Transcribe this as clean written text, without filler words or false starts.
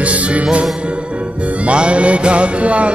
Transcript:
Ma è legato al